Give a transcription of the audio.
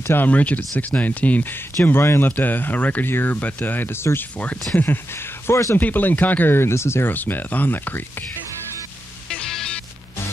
Tom Richard at 6:19. Jim Bryan left a record here, but I had to search for it. For some people in Concord, this is Aerosmith on the Creek.